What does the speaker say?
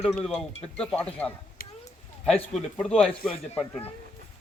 ఉన్నది బాబు, పెద్ద పాఠశాల, హై స్కూల్, ఎప్పుడుదో హై స్కూల్ అని చెప్పి అంటున్నా.